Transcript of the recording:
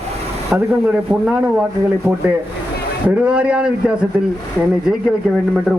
அதுக்கு உங்களுடைய பொன்னான வாக்குகளை போட்டு பெருவாரியான வித்தியாசத்தில் என்னை ஜெயிக்க வைக்க வேண்டும் என்று.